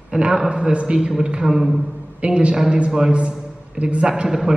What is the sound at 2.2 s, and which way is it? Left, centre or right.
A man's voice, right.